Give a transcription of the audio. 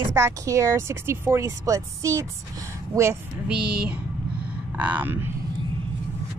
Back here, 60-40 split seats with the